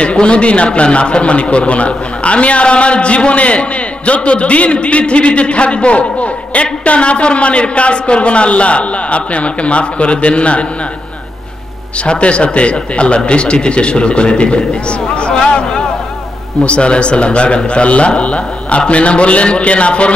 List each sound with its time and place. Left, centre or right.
0.0 s a man's voice: left
12.0 s a man's voice: left